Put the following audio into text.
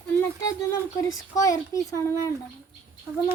എന്നിട്ട് അത് നമുക്കൊരു സ്ക്വയർ പീസാണ് വേണ്ടത്. അപ്പോൾ.